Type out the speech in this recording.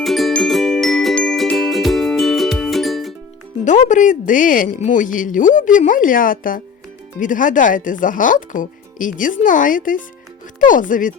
Добрий день, мої любі малята! Відгадайте загадку і дізнаєтесь, хто завітав.